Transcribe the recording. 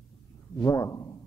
One.